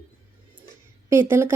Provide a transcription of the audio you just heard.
పీతల.